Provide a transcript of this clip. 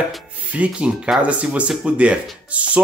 Fique em casa se você puder. Só